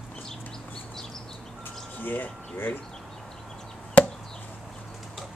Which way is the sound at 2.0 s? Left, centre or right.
Left.